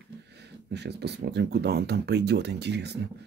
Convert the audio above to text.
Ну, сейчас посмотрим, куда он там пойдет, интересно.